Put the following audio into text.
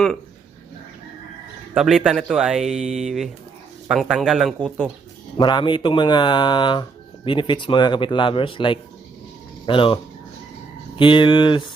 Tableta nito ay pangtanggal ng kuto. Marami itong mga benefits, mga kapit lovers, like kills.